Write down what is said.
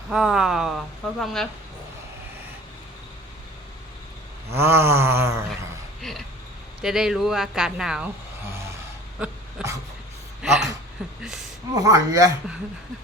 ฮ่อเขาทำไง จะได้รู้ว่าอากาศหนาว มันฮ้อนเลย